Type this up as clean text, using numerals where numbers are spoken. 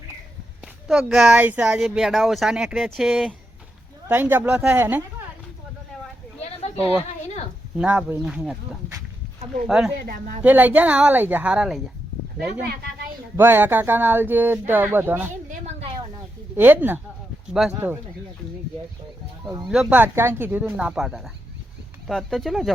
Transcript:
તો ગાઈસ, આજે બેડા ઓછા નીકળે છે. ત્રણ જબલો થાય ને? ઓવે. ના ભાઈ, નહીં આજ તો. અને તે લઈ જા ને, આવા લઈ જા, હારા લઈ જા, લઈ જા ભાઈ. આ કાકાના હાલજે બધાના. એ જ ને, બસ. તો લો, ભાત કાંઈ કીધું તું, ના પાડતા હતા. તો આજ તો ચલો.